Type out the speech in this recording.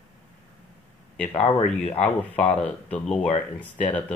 If I were you, I would follow the Lord instead of the